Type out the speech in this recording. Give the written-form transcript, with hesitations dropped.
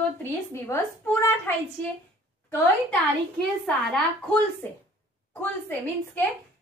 30 દિવસ પૂરા થાય છે. કઈ તારીખે શાળા ખુલશે? ખુલશે મીન્સ કે